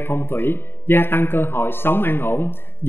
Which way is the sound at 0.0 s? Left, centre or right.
Left.